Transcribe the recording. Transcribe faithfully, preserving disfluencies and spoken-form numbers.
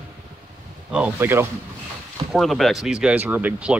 Oh, they got a cord in the back, so these guys are a big plug.